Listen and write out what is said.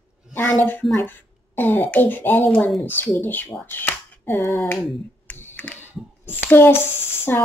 And if anyone Swedish watch, Cesar.